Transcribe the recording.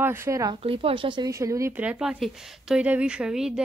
Šera klipova, što se više ljudi pretplati, to ide više videa.